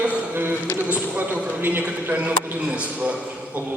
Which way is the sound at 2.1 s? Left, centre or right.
Right.